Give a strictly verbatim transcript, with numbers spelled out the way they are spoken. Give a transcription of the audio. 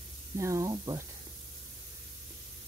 now, but.